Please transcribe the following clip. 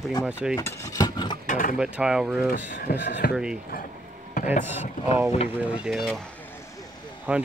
Pretty much nothing but tile roofs. This is pretty, that's all we really do.